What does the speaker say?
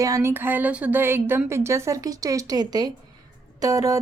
आणि खायलासुद्धा एकदम पिझ्झासारखीच टेस्ट येते. तर.